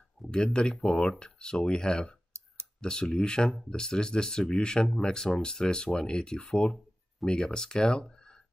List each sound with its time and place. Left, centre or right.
0.3 s speech: centre